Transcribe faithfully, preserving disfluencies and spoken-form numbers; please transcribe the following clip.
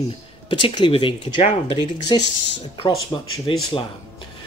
Particularly within Kejawen, but it exists across much of Islam.